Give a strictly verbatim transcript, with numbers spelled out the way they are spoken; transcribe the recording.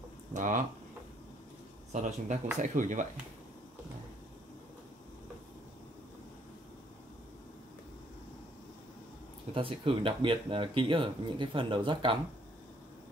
Đó. Sau đó chúng ta cũng sẽ khử như vậy. Chúng ta sẽ khử đặc biệt kỹ ở những cái phần đầu jack cắm.